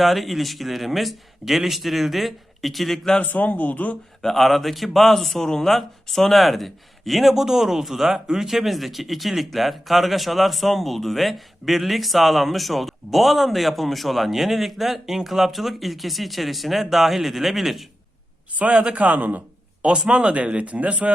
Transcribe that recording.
İlişkilerimiz geliştirildi, ikilikler son buldu ve aradaki bazı sorunlar sona erdi. Yine bu doğrultuda ülkemizdeki ikilikler, kargaşalar son buldu ve birlik sağlanmış oldu. Bu alanda yapılmış olan yenilikler inkılapçılık ilkesi içerisine dahil edilebilir. Soyadı Kanunu. Osmanlı Devleti'nde soyadı